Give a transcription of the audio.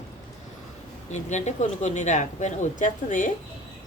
ఎందుకంటే కొన్ని కొన్ని రాకపోయినా వచ్చేస్తుంది.